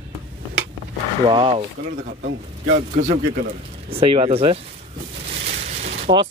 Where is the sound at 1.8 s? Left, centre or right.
Right.